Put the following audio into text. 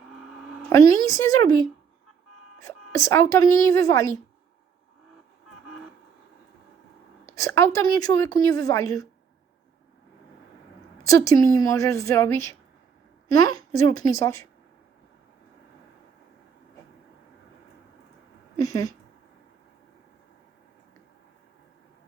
On mi nic nie zrobi. Z auta mnie nie wywali. Z auta mnie, człowieku, nie wywalisz. Co ty mi możesz zrobić? No, zrób mi coś. Mhm.